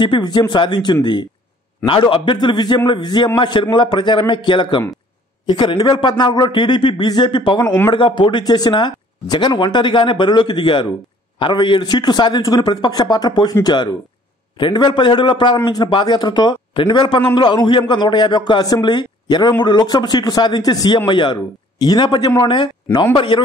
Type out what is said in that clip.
విజయం సాధించింది. నాడు అభ్యర్థుల విజయంలో విజయమ్మ, షర్మిల ప్రచారమే కీలకం. ఇక 2014లో టీడీపీ, బీజేపీ, పవన్ ఉమ్మడిగా పోటీ చేసిన జగన్ ఒంటరిగానే బరిలోకి దిగారు. 67 సీట్లు సాధించుకుని ప్రతిపక్ష పాత్ర పోషించారు. 2017లో ప్రారంభించిన పాదయాత్రతో 2019లో అనూహ్యంగా 151 అసెంబ్లీ, 23 లోక్సభ సీట్లు సాధించి సీఎం అయ్యారు. ఈ నేపథ్యంలోనే నవంబర్